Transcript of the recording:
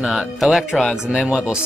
Electrons, and then what they'll